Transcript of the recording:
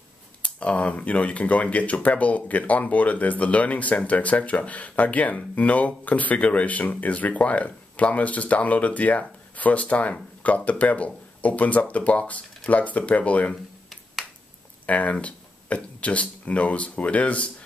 You know, you can go and get your Pebble, get onboarded, there's the learning center, etc. Again, no configuration is required. Plumber's just downloaded the app, first time, got the Pebble, opens up the box, plugs the Pebble in, and it just knows who it is.